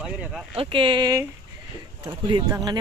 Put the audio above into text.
Air ya, Kak. Oke. Gak boleh tangannya.